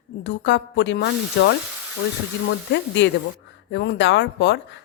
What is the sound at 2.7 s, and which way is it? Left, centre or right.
Speech, left.